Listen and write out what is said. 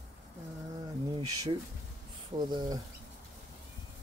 New chute for the